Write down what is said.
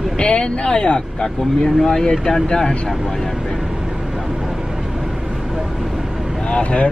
En ajakka, kun minä ajetaan tässä Savojärven puolesta. Ja.